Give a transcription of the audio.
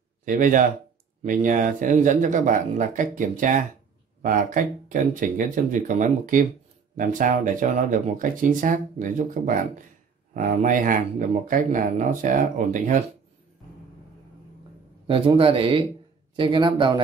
Thì bây giờ mình sẽ hướng dẫn cho các bạn là cách kiểm tra và cách cân chỉnh cái chân vịt của máy một kim làm sao để cho nó được một cách chính xác, để giúp các bạn may hàng được một cách là nó sẽ ổn định hơn. Rồi chúng ta để ý trên cái nắp đầu này.